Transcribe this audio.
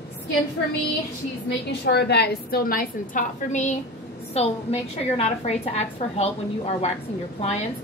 skin for me. She's making sure that it's still nice and taut for me. So make sure you're not afraid to ask for help when you are waxing your clients.